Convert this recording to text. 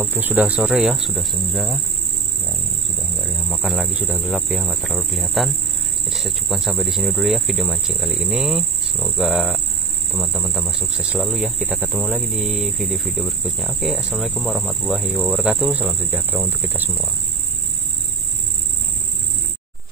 Waktu sudah sore ya, sudah senja dan sudah nggak ada yang makan lagi, sudah gelap ya, nggak terlalu kelihatan. Jadi saya cukupkan sampai di sini dulu ya video mancing kali ini. Semoga teman-teman tambah sukses selalu ya. Kita ketemu lagi di video-video berikutnya. Oke, assalamualaikum warahmatullahi wabarakatuh. Salam sejahtera untuk kita semua.